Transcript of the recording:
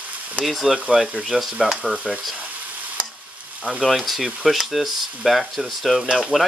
These look like they're just about perfect. I'm going to push this back to the stove. Now, when